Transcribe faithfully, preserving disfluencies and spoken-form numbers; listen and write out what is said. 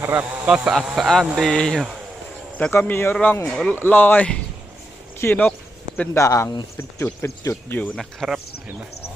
ครับก็สะอาดสะอ้านดีอยู่ แต่ก็มีร่องรอย ขี้นกเป็นด่างเป็นจุดเป็นจุดอยู่นะครับเห็นไหม